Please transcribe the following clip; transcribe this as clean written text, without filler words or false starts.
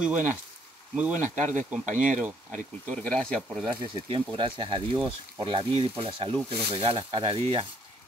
Muy buenas tardes, compañero agricultor. Gracias por darse ese tiempo, gracias a Dios por la vida y por la salud que nos regala cada día.